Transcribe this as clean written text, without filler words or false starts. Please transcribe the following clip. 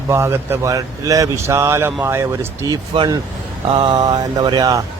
ഭാഗത്ത് വളരെ വിശാലമായ ഒരു സ്റ്റീഫൻ എന്താ പറയുക,